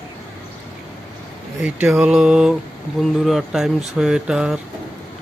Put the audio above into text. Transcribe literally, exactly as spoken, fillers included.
এইটা হলো বন্ধুরা টাইম সোয়েটার।